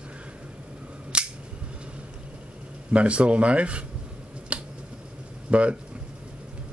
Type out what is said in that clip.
Nice little knife, but